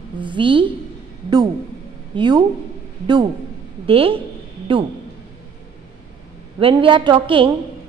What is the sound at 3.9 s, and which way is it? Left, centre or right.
Speech, right.